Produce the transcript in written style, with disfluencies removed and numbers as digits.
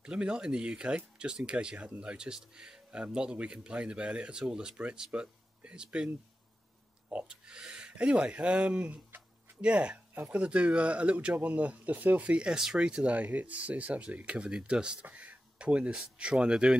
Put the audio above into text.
Blooming hot in the UK, just in case you hadn't noticed. Not that we complain about it at all, us Brits, but it's been hot. Anyway, yeah, I've got to do a little job on the filthy S3 today. It's absolutely covered in dust. Pointless trying to do